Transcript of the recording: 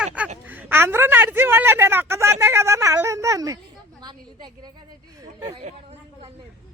అందరూ నడిచి వాళ్ళే, నేను ఒక్కదాన్నే కదా నడలేని దాన్ని.